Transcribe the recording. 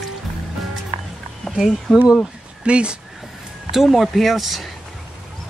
Okay, we will place two more pills.